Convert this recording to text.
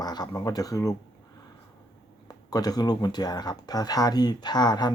มาครับ มันก็จะขึ้นรูปกุญแจนะครับ ถ้าท่าน